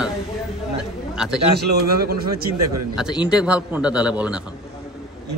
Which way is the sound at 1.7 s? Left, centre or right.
Right.